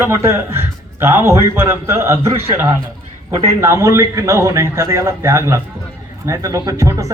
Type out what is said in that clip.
मोठं काम होईपर्यंत अदृश्य राहणं, कुठे नामोल्लेख न होणं, एखाद्या याला त्याग लागतो. नाही तर लोक छोटस.